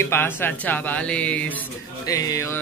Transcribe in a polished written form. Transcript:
¿Qué pasa, chavales?